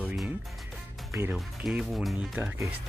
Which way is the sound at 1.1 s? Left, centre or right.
Right.